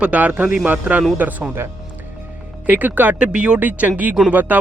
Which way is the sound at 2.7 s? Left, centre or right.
Right.